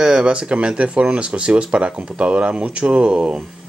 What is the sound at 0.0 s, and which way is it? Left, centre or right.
Speech, centre.